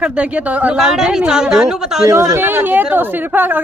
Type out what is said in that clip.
देखिए तो अलाउड नहीं है, क्योंकि ये तो सिर्फ।